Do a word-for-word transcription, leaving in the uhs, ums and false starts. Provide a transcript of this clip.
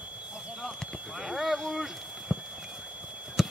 Allez, rouge.